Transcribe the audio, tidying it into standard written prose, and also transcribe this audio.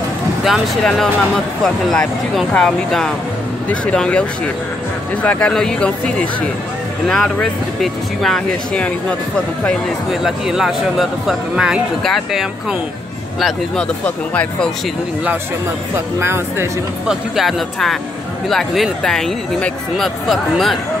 Dumbest shit I know in my motherfucking life. But you gonna call me dumb. This shit on your shit. Just like I know you gonna see this shit. And all the rest of the bitches you round here sharing these motherfucking playlists with, like you lost your motherfucking mind. You a goddamn coon. Like these motherfucking white folks shit and you lost your motherfucking mind and shit. Fuck, you got enough time. Be liking anything. You need to be making some motherfucking money.